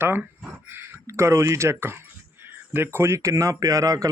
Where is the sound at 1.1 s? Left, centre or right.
Right.